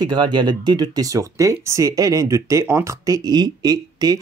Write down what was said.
L'intégrale ديال d de t sur t, c'est ln de t entre ti et t.